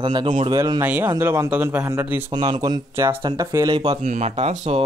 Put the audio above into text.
అతని దగ్గర 3000 ఉన్నాయి, అందులో 1500 తీసుకుందాం అనుకుని చేస్తుంటే ఫెయిల్ అయిపోతుంది అనమాట. సో